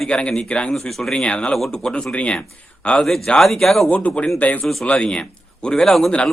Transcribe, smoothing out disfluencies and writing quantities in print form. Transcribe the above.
ஜாதிக்காரங்க நிக்கிறாங்கன்னு சொல்லி சொல்றீங்க, அதனால ஓட்டு போட்டேன்னு சொல்றீங்க. அதாவது ஜாதிக்காக ஓட்டு போட்டேன்னு தயவு சொல்லி சொல்லாதீங்க. ஒருவேளை அவங்க வந்து